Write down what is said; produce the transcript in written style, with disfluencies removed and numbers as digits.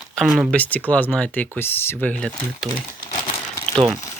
А воно без стекла, знаєте, якось вигляд не той. То.